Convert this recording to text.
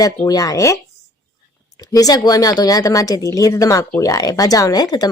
49ရတယ်49အမြောက်3.1ဒီ4.9ရတယ်။ဘာကြောင့်လဲ။ ဒသ